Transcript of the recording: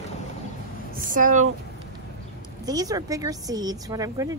So these are bigger seeds. What I'm going to